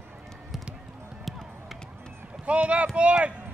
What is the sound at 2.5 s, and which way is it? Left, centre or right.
Speech, right.